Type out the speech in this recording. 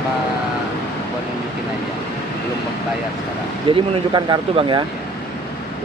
Mau nunjukin aja, belum membayar sekarang. Jadi menunjukkan kartu Bang ya? Iya.